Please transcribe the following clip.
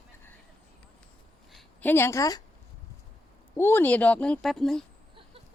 เห็นหยังคะ อู้นี่ดอกหนึงแป๊บหนึง